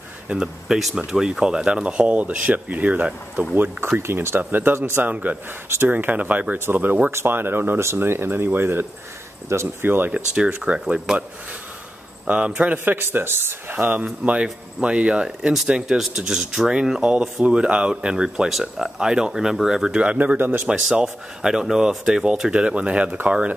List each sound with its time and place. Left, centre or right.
0.4 s speech: centre; by 3.1 s right
3.5 s speech: right
4.0 s speech: right
5.1 s speech: right
7.1 s speech: right
9.8 s speech: right
10.1 s speech: right
12.3 s speech: right
12.7 s speech: right
14.2 s speech: right
20.1 s speech: right
20.3 s speech: right
20.6 s speech: centre